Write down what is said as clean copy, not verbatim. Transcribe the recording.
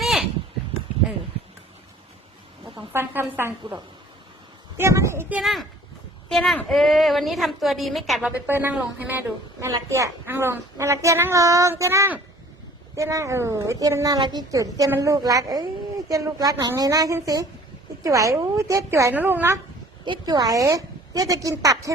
นี่ เออ บ่ต้องฟังคำสั่งกูดอก เตี้ยมานี่ เตี้ยนั่ง เตี้ยนั่ง เออ วันนี้ทำตัวดีไม่กัดวอลเปเปอร์ นั่งลงให้แม่ดู แม่รักเตี้ย นั่งลง แม่รักเตี้ย นั่งลง เตี้ยนั่ง เตี้ยนั่ง เออ เตี้ยมันน่ารักที่สุด เตี้ยมันลูกรัก เอ้ย เตี้ยลูกรัก ไหนเงยหน้าขึ้นสิ เตี้ยจ๋วย อู้ เตี้ยจ๋วยนะลูกเนาะ เตี้ยจ๋วย เตี้ยจะกินตับใช่